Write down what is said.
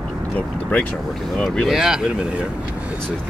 No, the brakes aren't working. Then I realized, wait a minute here. It's like